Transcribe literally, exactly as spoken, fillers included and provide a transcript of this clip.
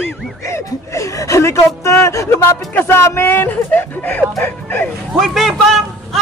Helicopter, lumapit ka sa amin! Hoy, Bebang!